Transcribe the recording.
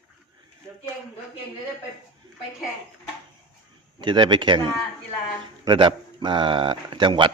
เดี๋ยวเก่งเดี๋ยวเก่งเดี๋ยวได้ไปแข่ง จะได้ไปแข่ง กีฬา ระดับจังหวัด